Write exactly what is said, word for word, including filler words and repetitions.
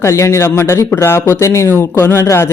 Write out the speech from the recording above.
కళ్యాణి రమ్మంటారు. ఇప్పుడు రాకపోతే నేను కొను అని రాజ.